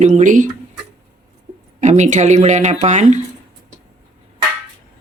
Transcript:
ડુંગળી, આ મીઠા લીમડાના પાન.